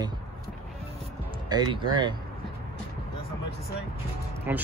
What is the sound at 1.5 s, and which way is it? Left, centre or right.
Speech, centre.